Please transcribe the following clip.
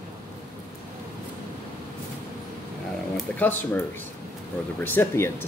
I don't want the customers or the recipient to